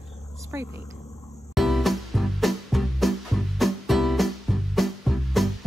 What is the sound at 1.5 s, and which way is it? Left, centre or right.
Music, centre.